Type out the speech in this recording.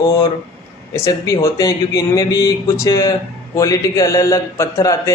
और ऐसे भी होते हैं, क्योंकि इनमें भी कुछ क्वालिटी के अलग अलग पत्थर आते हैं।